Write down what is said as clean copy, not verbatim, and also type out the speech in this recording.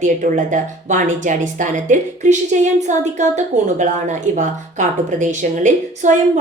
ട്ടുള്ളത്. വാണിജ്യാടിസ്ഥാനത്തിൽ കൃഷി ചെയ്യാൻ സാധിക്കാത്ത കൂണുകളാണ് ഇവ. കാട്ടുപ്രദേശങ്ങളിൽ സ്വയം.